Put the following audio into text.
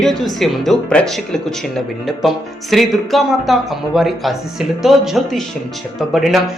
Video చూసే ముందు ప్రేక్షకులకు చిన్న విన్నపం. శ్రీ దుర్గామాత అమ్మవారి ఆశీస్సులతో జ్యోతిష్యం చెప్పబడిన.